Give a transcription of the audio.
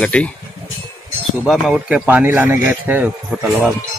सुबह में उठ के पानी लाने गए थे होटलवा।